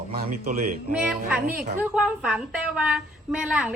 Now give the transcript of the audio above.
ออกมามีตัวเลข แม่นค่ะ นี่คือความฝันแต่ว่าแม่ล่าง